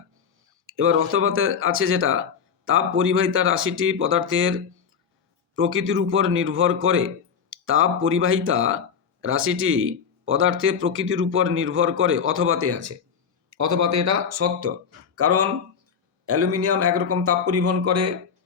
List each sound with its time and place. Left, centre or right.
0.7 s speech: right